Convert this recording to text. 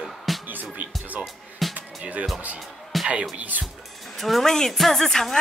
艺术品，就说我觉得这个东西太有艺术了。主流媒体真的是常。